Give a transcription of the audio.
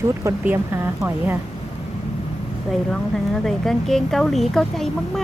ชุดคนเตรียมหาหอยค่ะ ใส่รองเท้าใส่กางเกงเกาหลีเข้าใจมากๆ